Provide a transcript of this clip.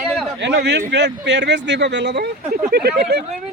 એનો 20 પહેરવેશ દેખો પેલો તો.